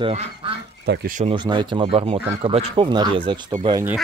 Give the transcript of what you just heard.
Так, еще нужно этим обормотам кабачков нарезать, чтобы они